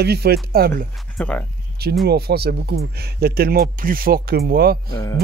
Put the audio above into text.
La vie, faut être humble. Ouais. Chez nous, en France, il y a tellement plus fort que moi.